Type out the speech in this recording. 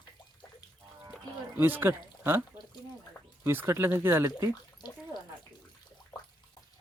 विस्कट, हां, विस्कटल्यासारखी झालीत ती. तशीच होणार ती.